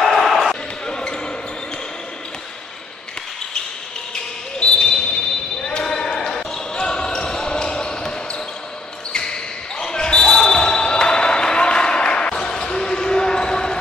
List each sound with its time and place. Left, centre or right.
0.0 s basketball bounce: centre
0.8 s basketball bounce: left
4.1 s basketball bounce: left
9.1 s basketball bounce: centre